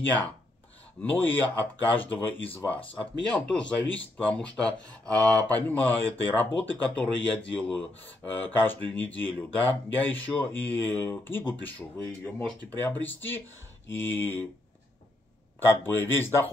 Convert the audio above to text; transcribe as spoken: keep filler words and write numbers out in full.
Меня, но и от каждого из вас. От меня он тоже зависит, потому что а, помимо этой работы, которую я делаю а, каждую неделю, да, я еще и книгу пишу. Вы ее можете приобрести, и как бы весь доход.